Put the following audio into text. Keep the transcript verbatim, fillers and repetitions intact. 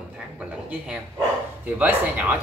Thắng và lẫn với heo. Thì với xe nhỏ.